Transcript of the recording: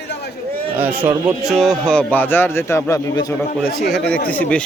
সর্বোচ্চ বাজার যেটা আমরা বিবেচনা করেছি, এখানে দেখতেছি বেশ।